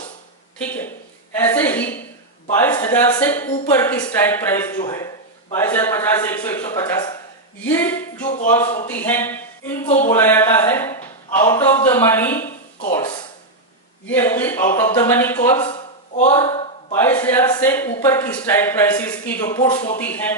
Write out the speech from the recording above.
ठीक है। ऐसे ही 22,000 से ऊपर की स्ट्राइक प्राइस जो है 22,050, 100, 150, ये जो कॉल्स होती हैं इनको बोला जाता है out of the money calls. ये हो गई out of the money calls. और 22,000 से ऊपर की स्ट्राइक प्राइसेस की जो पुट्स होती हैं।